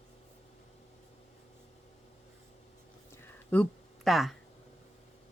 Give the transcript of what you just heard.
읊다.